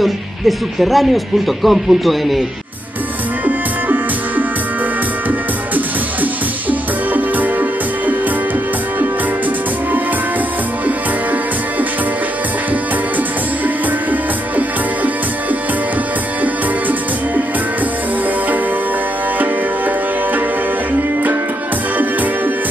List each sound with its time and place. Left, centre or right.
0.0 s speech: centre
3.4 s music: right
6.7 s music: right